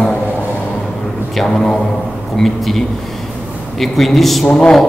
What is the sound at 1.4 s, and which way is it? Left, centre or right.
A man's voice, centre.